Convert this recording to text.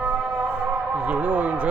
Yeni oyuncu.